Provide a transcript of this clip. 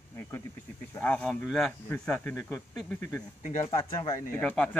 Nego tipis-tipis, Pak. Alhamdulillah bisa dinego tipis-tipis. Tinggal pajang, Pak, ini. Tinggal pajang.